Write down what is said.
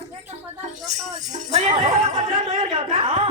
म्हणजे पदरा डोक्यावर घ्याव का?